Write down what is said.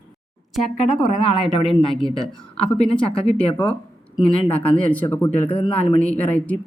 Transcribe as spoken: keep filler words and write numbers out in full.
ചക്കട കുറേ നാളായിട്ട് അവിടെ ഉണ്ടാക്കിയിട്ട്. അപ്പോൾ പിന്നെ ചക്ക കിട്ടിയപ്പോൾ ഇങ്ങനെ ഉണ്ടാക്കാമെന്ന് വിചാരിച്ചു. അപ്പോൾ കുട്ടികൾക്ക് നാല് മണി വെറൈറ്റി.